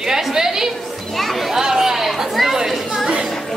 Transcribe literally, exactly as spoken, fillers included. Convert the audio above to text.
You guys ready? Yeah. All right, let's do it.